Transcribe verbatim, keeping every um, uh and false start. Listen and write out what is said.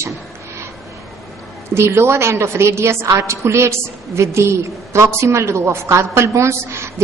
The lower end of radius articulates with the proximal row of carpal bones.